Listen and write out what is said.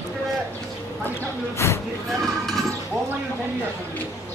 Panik yapmıyoruz. Öncelikle boğma yöntemiyle yapıyoruz.